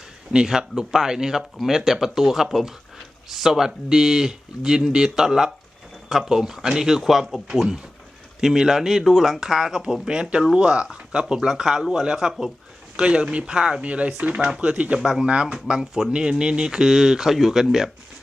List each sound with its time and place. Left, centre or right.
0.3 s speech: centre
14.9 s speech: centre
15.3 s speech: right
15.5 s speech: centre